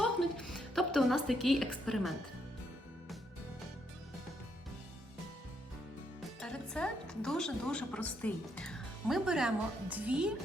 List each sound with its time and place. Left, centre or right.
0.0 s music: centre
6.4 s a woman's voice: centre